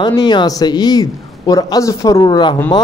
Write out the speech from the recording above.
सानिया सईद और अज़फ़रुर।